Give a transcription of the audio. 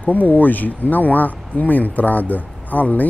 Como hoje não há uma entrada além